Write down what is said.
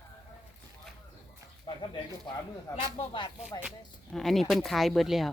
บ้านคำแดงอยู่ขวามือครับ รับบ่บาดบ่ไหวเลย อันนี้เพิ่นขายเบิดแล้ว